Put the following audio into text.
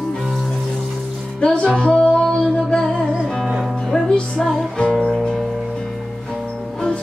There's a hole in the bed where we slept.